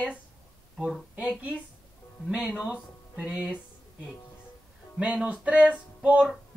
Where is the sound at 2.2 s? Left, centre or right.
Centre.